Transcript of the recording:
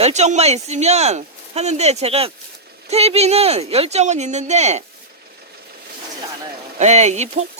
열정만 있으면 하는데 제가 퇴비는 열정은 있는데 쉽진 않아요. 예, 이.